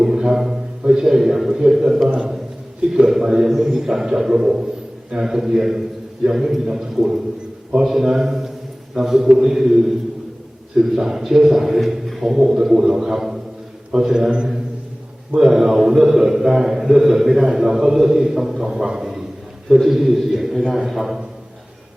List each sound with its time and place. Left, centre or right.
0.0 s a man's voice: centre
2.0 s a man's voice: centre